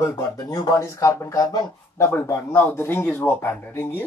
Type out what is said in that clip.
Bond. The new bond is carbon-carbon double bond. Now the ring is opened. Ring is